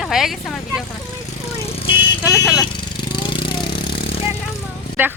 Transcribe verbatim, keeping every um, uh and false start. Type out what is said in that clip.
হয়ে গেছে আমার ভিডিও করা। চলো চলো। দেখো।